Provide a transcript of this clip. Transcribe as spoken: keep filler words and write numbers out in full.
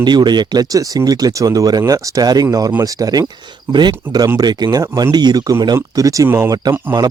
வண்டியுடைய clutch single clutch வந்து வருங்க. Steering normal steering, brake drum பிரேக்குங்க. வண்டி இருக்கும் இடம் திருச்சி மாவட்டம் மண.